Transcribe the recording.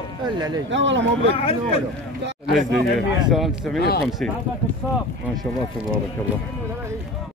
لا والله مو بلك. نجدي سعر 950. ما شاء الله تبارك الله.